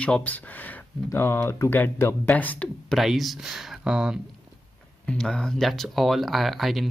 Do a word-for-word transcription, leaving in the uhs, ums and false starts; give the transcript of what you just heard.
Shops uh, to get the best price. Um, uh, that's all I, I can.